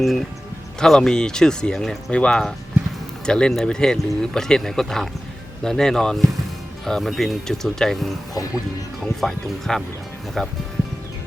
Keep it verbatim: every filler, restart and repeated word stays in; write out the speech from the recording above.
ถ้าเรามีชื่อเสียงเนี่ยไม่ว่า จะเล่นในประเทศหรือประเทศไหนก็ตาม นะแน่นอน เออมันเป็นจุดสนใจของของผู้หญิงของฝ่ายตรงข้ามอยู่แล้วนะครับ